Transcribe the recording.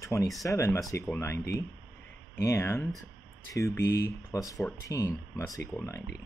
27 must equal 90, and 2b plus 14 must equal 90.